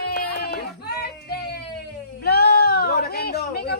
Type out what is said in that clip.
Birthday! Blow! Blow the candle. Make a